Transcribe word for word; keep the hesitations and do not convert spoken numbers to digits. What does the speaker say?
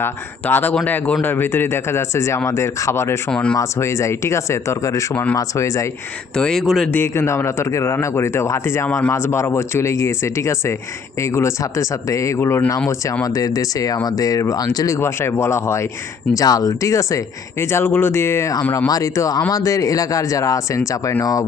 তো আধা ঘন্টা এক ঘন্টার ভিতরে দেখা যাচ্ছে যে আমাদের খাবারের সমান মাছ হয়ে যায়, ঠিক আছে, তরকারির সমান মাছ হয়ে যায়। তো এইগুলো দিয়ে কিন্তু আমরা তরকারি রান্না করি। তো ভাতিজা আমার মাছ বরাবর চলে গিয়েছে, ঠিক আছে, এইগুলো সাথে সাথে এগুলোর নাম হচ্ছে আমাদের দেশে আমাদের আঞ্চলিক ভাষায় বলা হয় জাল, ঠিক আছে। এই জালগুলো দিয়ে আমরা মারি। তো আমাদের এলাকার যারা আছেন চাঁপাইনবাব।